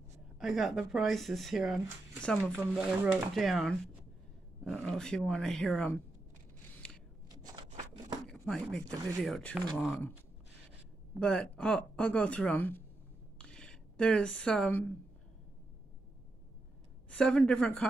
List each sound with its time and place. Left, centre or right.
0.4 s speech: centre
6.8 s scissors: centre
7.2 s a sound: centre
8.3 s speech: centre
11.1 s speech: centre
17.1 s speech: centre